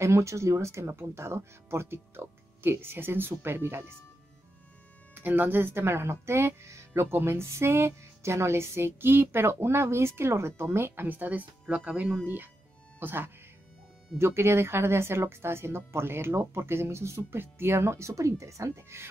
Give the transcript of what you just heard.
Hay muchos libros que me he apuntado por TikTok que se hacen súper virales. Entonces este me lo anoté, lo comencé, ya no le seguí, pero una vez que lo retomé, amistades, lo acabé en un día. O sea, yo quería dejar de hacer lo que estaba haciendo por leerlo porque se me hizo súper tierno y súper interesante.